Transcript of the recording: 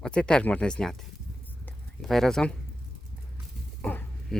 Оцей теж можна зняти. Давай разом. О,